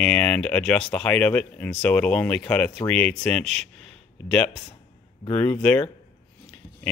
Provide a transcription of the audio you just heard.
And adjust the height of it, and so it'll only cut a 3/8 inch depth groove there.